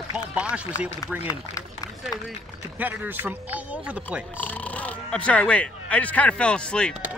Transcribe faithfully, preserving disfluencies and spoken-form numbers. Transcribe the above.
Paul Boesch was able to bring in competitors from all over the place. I'm sorry, wait, I just kind of fell asleep.